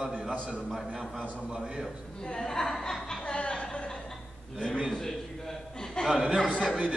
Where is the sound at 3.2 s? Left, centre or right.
Left.